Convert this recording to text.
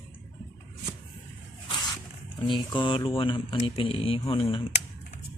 อันนี้ก็รั่วนะครับ อันนี้เป็นอีกยี่ห้อหนึ่งนะครับ